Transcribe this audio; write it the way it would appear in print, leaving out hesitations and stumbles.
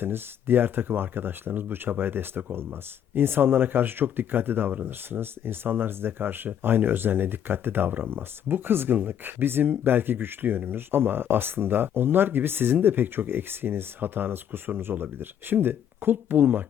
Diğer takım arkadaşlarınız bu çabaya destek olmaz. İnsanlara karşı çok dikkatli davranırsınız. İnsanlar size karşı aynı özenle dikkatli davranmaz. Bu kızgınlık bizim belki güçlü yönümüz ama aslında onlar gibi sizin de pek çok eksiğiniz, hatanız, kusurunuz olabilir. Şimdi kulp bulmak.